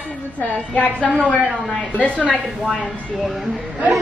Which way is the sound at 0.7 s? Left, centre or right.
Left.